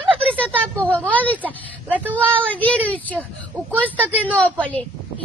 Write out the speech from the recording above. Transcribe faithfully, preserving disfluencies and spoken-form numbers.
Пресвята Богородиця врятувала віруючих у Константинополі.